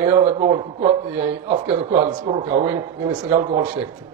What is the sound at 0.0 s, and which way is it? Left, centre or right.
A man's voice, centre.